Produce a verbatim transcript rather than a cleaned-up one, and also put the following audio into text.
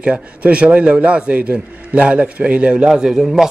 تشري لولا زيد لهلكت، أي لولا زيد.